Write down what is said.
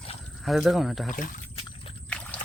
হাতে দেখাও না এটা হাতে।